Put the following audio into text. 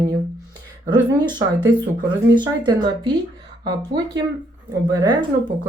Розмішайте цукор, розмішайте напій, а потім обережно покладіть.